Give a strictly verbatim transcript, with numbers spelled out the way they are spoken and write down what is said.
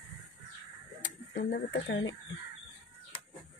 Ano ba ta kani?